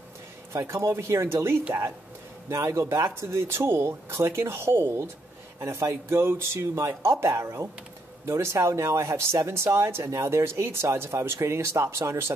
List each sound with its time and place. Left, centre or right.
0.5 s speech: right